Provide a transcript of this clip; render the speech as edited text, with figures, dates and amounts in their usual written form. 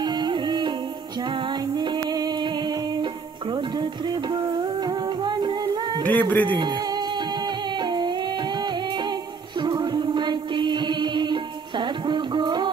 Deep breathing.